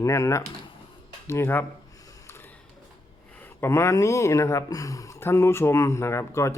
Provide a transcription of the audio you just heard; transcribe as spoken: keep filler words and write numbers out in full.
แน่นแล้ว นี่ครับ ประมาณนี้นะครับ ท่านผู้ชมนะครับก็จะ